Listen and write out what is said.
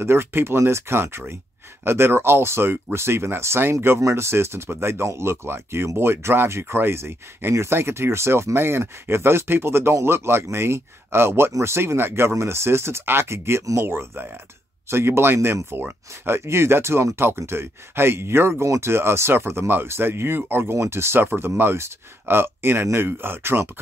There's people in this country that are also receiving that same government assistance, but they don't look like you. And boy, it drives you crazy. And you're thinking to yourself, man, if those people that don't look like me wasn't receiving that government assistance, I could get more of that. So you blame them for it. You, that's who I'm talking to. Hey, you're going to suffer the most. That you are going to suffer the most in a new Trump.